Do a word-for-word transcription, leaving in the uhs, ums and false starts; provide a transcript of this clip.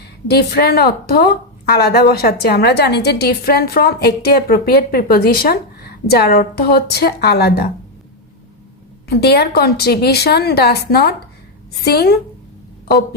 Different অর্থ আলাদা বসাচ্ছে। আমরা জানি যে ডিফারেন্ট ফ্রম একটি অ্যাপ্রোপ্রিয়েট প্রিপোজিশন, যার অর্থ হচ্ছে আলাদা। Their contribution does not sing.